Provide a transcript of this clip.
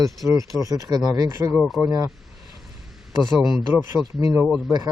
Jest już troszeczkę na większego okonia. To są dropshot minnow od BH.